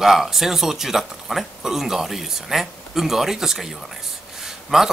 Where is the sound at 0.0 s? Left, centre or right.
Centre.